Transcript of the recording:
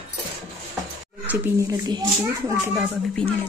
बच्चे पीने लगे हैं दूध, उनके बाबा भी पीने लगे।